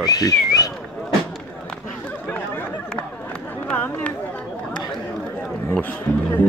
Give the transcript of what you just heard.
Tysta. Måste.